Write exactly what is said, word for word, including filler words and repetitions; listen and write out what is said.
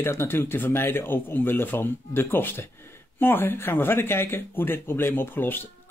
Dat natuurlijk te vermijden, ook omwille van de kosten. Morgen gaan we verder kijken hoe dit probleem opgelost.